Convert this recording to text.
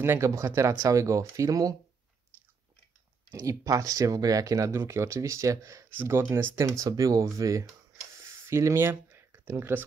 Głównego bohatera całego filmu. I patrzcie w ogóle, jakie nadruki. Oczywiście zgodne z tym, co było w filmie, tym.